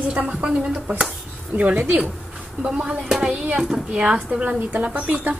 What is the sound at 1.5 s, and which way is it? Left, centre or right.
Speech, right.